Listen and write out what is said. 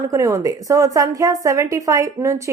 అనుకుని ఉంది. సో సంధ్య 75 నుంచి.